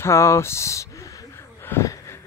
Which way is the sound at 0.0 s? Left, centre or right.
Left.